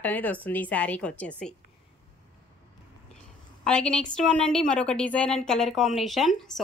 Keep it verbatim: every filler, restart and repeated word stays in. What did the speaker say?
అనేది వస్తుంది ఈ శారీకి వచ్చేసి. అలాగే నెక్స్ట్ వన్ అండి, మరొక design and colour combination. So.